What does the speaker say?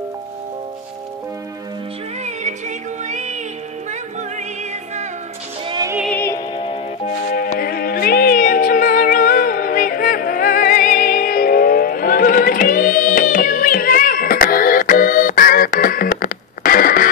Try to take away my worries of today and leave tomorrow behind. Oh, dream.